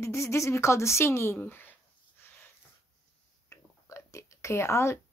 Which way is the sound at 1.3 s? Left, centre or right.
Left.